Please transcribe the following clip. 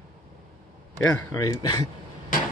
Yeah, I mean,